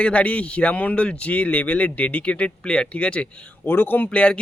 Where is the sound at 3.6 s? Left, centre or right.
Left.